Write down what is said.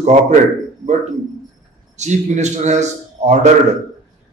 Cooperate, but Chief Minister has ordered.